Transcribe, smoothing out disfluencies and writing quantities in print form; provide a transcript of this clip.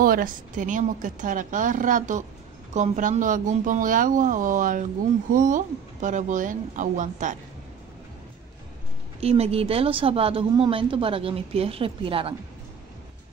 Horas teníamos que estar a cada rato comprando algún pomo de agua o algún jugo para poder aguantar. Y me quité los zapatos un momento para que mis pies respiraran.